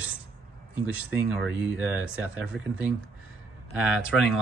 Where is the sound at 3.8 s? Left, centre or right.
Centre.